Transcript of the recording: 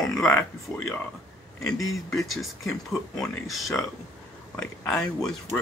Live before, y'all, and these bitches can put on a show. Like, I was